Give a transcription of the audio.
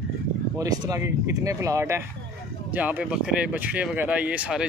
और इस तरह के कितने प्लाट हैं जहाँ पे बकरे बछड़े वगैरह ये सारे।